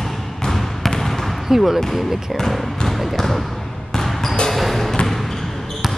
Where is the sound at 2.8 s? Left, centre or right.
Centre.